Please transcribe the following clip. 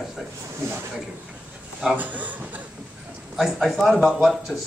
Thank you. I thought about what to